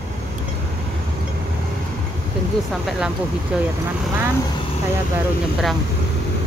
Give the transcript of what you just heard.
Tunggu sampai lampu hijau ya teman-teman. Saya baru nyebrang.